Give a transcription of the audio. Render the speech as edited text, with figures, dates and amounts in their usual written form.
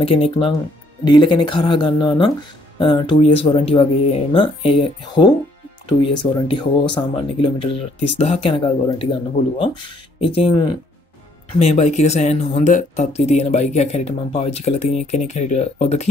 කෙනෙක් නම් ඩීලර් කෙනෙක් හරහා ගන්නවා නම් 2 years warranty වගේම ඒ හෝ 2 years warranty හෝ සාමාන්‍ය කිලෝමීටර් 30,000ක් යනකල් වොරන්ටි ගන්න පුළුවන්. ඉතින් මේ බයික් එක සෑහෙන හොඳ තත්ත්වයේ තියෙන බයික් එකක් හැටියට මම පාවිච්චි කරලා තියෙන කෙනෙක් හැටියට වග.